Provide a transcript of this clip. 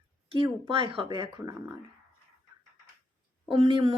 কি উপায় হবে এখন আমার? অমনি।